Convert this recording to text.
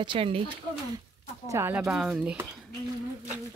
చాలా బాగుంది.